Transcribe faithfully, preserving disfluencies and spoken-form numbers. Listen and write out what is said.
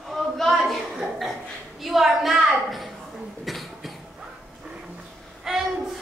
Oh God, you are mad. And.